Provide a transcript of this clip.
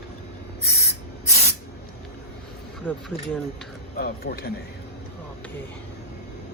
Refrigerant. 410A. Okay.